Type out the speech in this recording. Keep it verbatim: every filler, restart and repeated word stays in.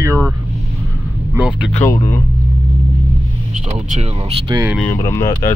Here, North Dakota. It's the hotel I'm staying in, but I'm not.